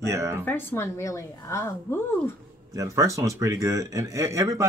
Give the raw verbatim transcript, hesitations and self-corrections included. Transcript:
Yeah. The first one really, oh, woo. Yeah, the first one was pretty good. And everybody.